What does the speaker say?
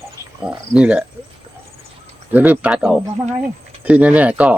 นี่แหละ อย่าลืมตัดเอา ที่แน่ๆก็